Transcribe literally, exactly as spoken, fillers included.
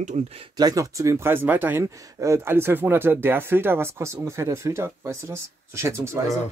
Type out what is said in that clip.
Und gleich noch zu den Preisen weiterhin. Äh, alle zwölf Monate der Filter. Was kostet ungefähr der Filter? Weißt du das? So schätzungsweise?